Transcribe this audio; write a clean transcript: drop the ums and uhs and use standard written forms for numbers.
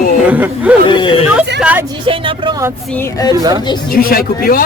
Bluzka dzisiaj na promocji 40 Dzisiaj kupiła?